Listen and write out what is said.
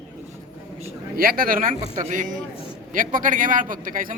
एकदा धरून आण फक्त आता एक एक पकड घे बाळ फक्त काय.